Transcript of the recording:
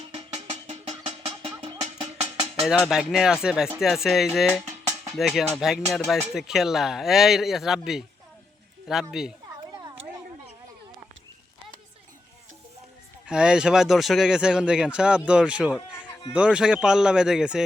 এই যে আমার ভাগ্নে আছে, বাইসতে আছে, এই যে দেখেন আমার ভাগ্নে আর বাইসতে খেলা। এই রাব্বি, রাব্বি, হ্যাঁ, এই সবাই দর্শকে গেছে এখন, দেখেন সব দর্শক, দর্শকে পাল্লা বেঁধে গেছে।